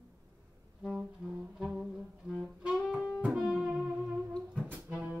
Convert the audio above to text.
(no speech)